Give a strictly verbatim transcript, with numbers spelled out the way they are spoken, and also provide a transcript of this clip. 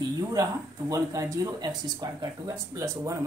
U रहा तो one का zero, x square का two x plus one.